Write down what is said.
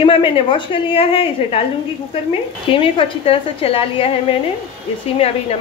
कीमा मैंने वॉश कर लिया है, इसे डाल दूंगी कुकर में। कीमे को अच्छी तरह से चला लिया है मैंने। इसी में अभी